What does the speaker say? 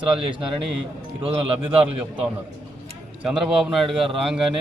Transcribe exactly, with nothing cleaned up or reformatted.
సంవత్సరాలు చేసినారని ఈ రోజున లబ్ధిదారులు చెప్తా ఉన్నారు. చంద్రబాబు నాయుడు గారు రాగానే.